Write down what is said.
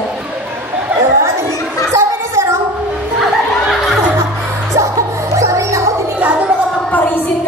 Sabi ni Sir, oh. Sabi niya ako, delikado baka magparisin.